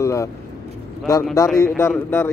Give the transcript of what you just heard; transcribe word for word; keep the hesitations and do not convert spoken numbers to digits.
دار دار دار دار.